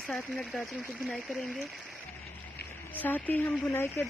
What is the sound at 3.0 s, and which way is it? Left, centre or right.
Speech, left.